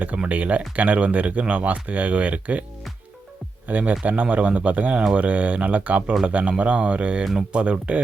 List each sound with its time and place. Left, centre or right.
0.2 s speech: right
3.7 s speech: right